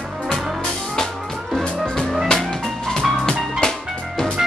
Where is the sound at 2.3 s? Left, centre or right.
Left.